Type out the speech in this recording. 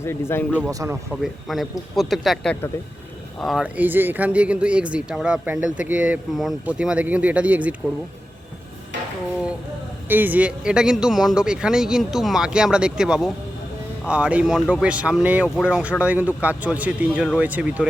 সেই ডিজাইনগুলো বসানো হবে, মানে প্রত্যেকটা একটা একটাতে। আর এই যে এখান দিয়ে কিন্তু এক্সিট, আমরা প্যান্ডেল থেকে প্রতিমা দেখে কিন্তু এটা দিয়ে এক্সিট করব। তো এই যে এটা কিন্তু মণ্ডপ, এখানেই কিন্তু মাকে আমরা দেখতে পাবো। আর এই মণ্ডপের সামনে ওপরের অংশটাতে কিন্তু কাজ চলছে, তিনজন রয়েছে ভিতরে।